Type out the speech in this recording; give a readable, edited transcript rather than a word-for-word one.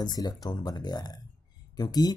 Electron बन गया है, क्योंकि।